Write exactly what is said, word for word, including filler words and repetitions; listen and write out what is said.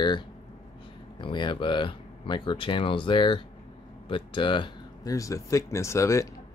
And we have uh, micro channels there, but uh, there's the thickness of it.